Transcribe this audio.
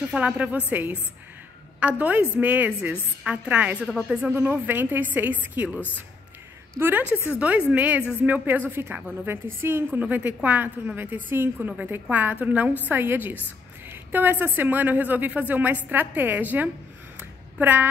Eu falar pra vocês, há 2 meses atrás eu tava pesando 96 quilos. Durante esses 2 meses, meu peso ficava 95, 94, 95, 94, não saía disso. Então, essa semana eu resolvi fazer uma estratégia pra